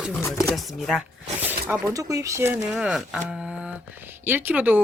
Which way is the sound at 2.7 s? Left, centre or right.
Centre.